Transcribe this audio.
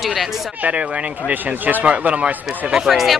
Students. So better learning conditions, just a little more specifically. Well, for example,